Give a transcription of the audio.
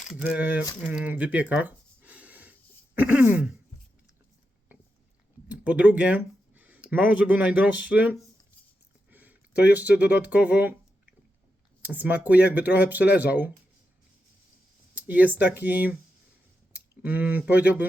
W wypiekach. Po drugie, mało, że był najdroższy, to jeszcze dodatkowo smakuje, jakby trochę przeleżał. I jest taki, powiedziałbym,